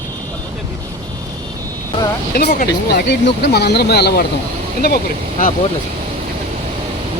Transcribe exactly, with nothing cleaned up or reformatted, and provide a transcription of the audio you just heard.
కింద పోకండి. నువ్వు అటు ఇటు నొక్కితే మనందరం పోయి అలా పడతాం. కింద పోకురి. పోవట్లేదు సార్.